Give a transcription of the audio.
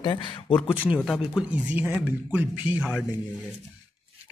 हैं और कुछ नहीं होता, बिल्कुल ईजी है, बिल्कुल भी हार्ड नहीं है ये।